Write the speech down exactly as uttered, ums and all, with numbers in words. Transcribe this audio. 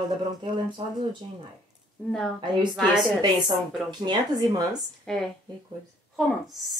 Da Brontë eu lembro só do Jane Eyre. Não. Aí eu esqueço que tem, são quinhentas irmãs. É. E coisa. Romance.